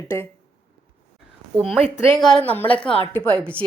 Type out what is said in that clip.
ഉമ്മ ഇത്രയും കാലം നമ്മളൊക്കെ ആട്ടിപ്പയപ്പിച്ച്.